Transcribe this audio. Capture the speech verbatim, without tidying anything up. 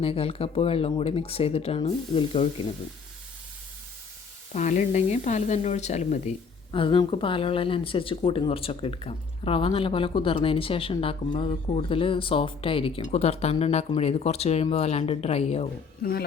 ഒന്നേകാൽ കപ്പ് വെള്ളം കൂടി മിക്സ് ചെയ്തിട്ടാണ് ഇതിലേക്ക് ഒഴിക്കുന്നത്. പാലുണ്ടെങ്കിൽ പാൽ തന്നെ ഒഴിച്ചാലും മതി. അത് നമുക്ക് പാലുള്ളതിനനുസരിച്ച് കൂട്ടിയും കുറച്ചൊക്കെ എടുക്കാം. റവ നല്ലപോലെ കുതിർന്നതിന് ശേഷം ഉണ്ടാക്കുമ്പോൾ അത് കൂടുതൽ സോഫ്റ്റ് ആയിരിക്കും. കുതിർത്താണ്ട് ഉണ്ടാക്കുമ്പോഴേ ഇത് കുറച്ച് കഴിയുമ്പോൾ വല്ലാണ്ട് ഡ്രൈ ആവും. നല്ല.